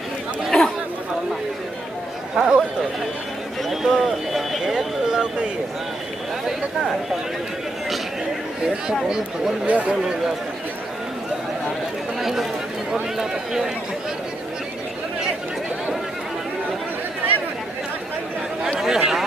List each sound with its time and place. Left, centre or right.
0.5 s chatter: centre
2.3 s speech: centre
3.7 s speech: centre
9.0 s speech: centre
9.7 s speech: right
12.2 s chatter: centre
13.2 s speech: centre
18.8 s a sound: centre